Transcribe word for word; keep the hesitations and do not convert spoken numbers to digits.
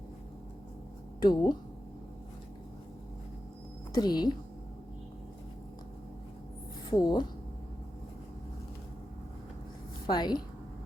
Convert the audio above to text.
Two, three, four, five.